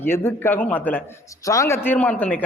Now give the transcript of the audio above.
எதுக்காகவும் மாத்தல. ஸ்ட்ராங்கா தீர்மானத்தை.